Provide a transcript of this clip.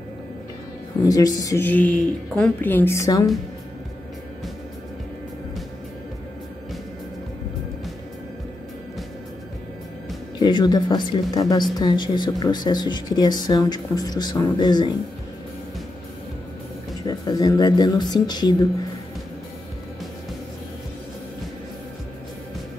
Um exercício de compreensão. Que ajuda a facilitar bastante esse processo de criação, de construção no desenho. A gente vai fazendo, é dando sentido.